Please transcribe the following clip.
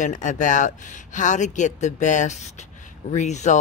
About how to get the best results.